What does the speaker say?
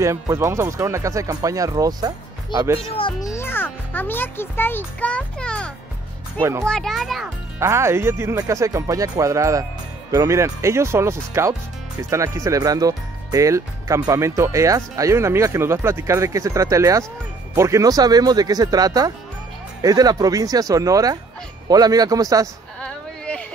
Bien, pues vamos a buscar una casa de campaña rosa. Sí, a ver. Pero a mí aquí está mi casa. Pero bueno. Cuadrada. Ah, ella tiene una casa de campaña cuadrada. Pero miren, ellos son los scouts que están aquí celebrando el campamento EAS. Ahí hay una amiga que nos va a platicar de qué se trata el EAS, porque no sabemos de qué se trata. Es de la provincia Sonora. Hola amiga, ¿cómo estás? Ah, muy bien.